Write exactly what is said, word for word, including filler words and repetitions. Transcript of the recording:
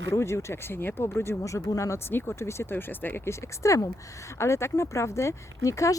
Pobrudził, czy jak się nie pobrudził, może był na nocniku, oczywiście to już jest jakieś ekstremum, ale tak naprawdę nie każdy